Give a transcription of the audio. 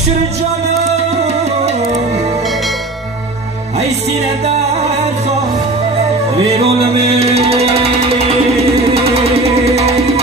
جانم ای سینه در خواه.